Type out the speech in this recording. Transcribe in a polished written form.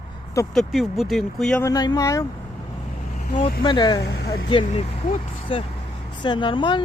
Тобто півбудинку я винаймаю. Ну, от в мене віддільний вход, все нормально.